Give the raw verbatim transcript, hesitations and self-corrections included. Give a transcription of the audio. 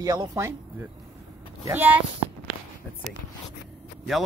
Yellow flame? Yeah. Yeah? Yes. Let's see. Yellow.